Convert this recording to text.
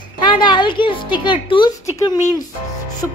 And I will give sticker 2. Sticker means